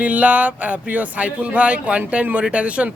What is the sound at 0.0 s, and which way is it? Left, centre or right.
Speech, right.